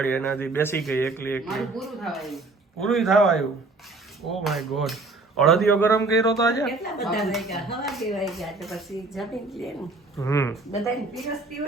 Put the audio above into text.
એનાથી બેસી ગઈ એકલી એકલી. મારું પૂરું થવા આવ્યું. પૂરું થવા આવ્યું. ઓ my God, અળદિયો ગરમ કર્યો તો આજે. કેટલા બધા વાગ્યા? 2:15 વાગ્યા, એટલે પછી જમીન લે ને. બધાને પીરસતી.